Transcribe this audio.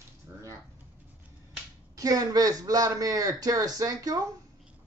Yeah. Canvas, Vladimir Tarasenko.